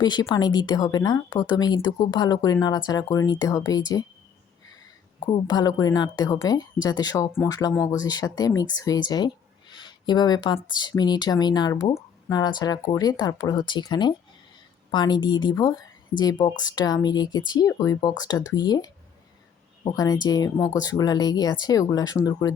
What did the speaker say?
বেশি পানি দিতে হবে না, প্রথমে কিন্তু খুব ভালো করে নাড়াচাড়া করে নিতে হবে। এই যে খুব ভালো করে নাড়তে হবে যাতে সব মশলা মগজের সাথে মিক্স হয়ে যায়। এভাবে 5 মিনিট আমি নাড়বো, নাড়াচাড়া করে তারপরে হচ্ছে এখানে পানি দিয়ে দিব। যে বক্সটা আমি রেখেছি ওই বক্সটা ধুয়ে ওখানে যে মগজগুলো লেগে আছে ওগুলা সুন্দর করে।